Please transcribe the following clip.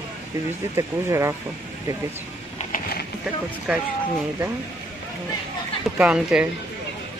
Привезли такую жирафу прыгать. Вот так вот скачут в ней, да? Вот. Музыканты.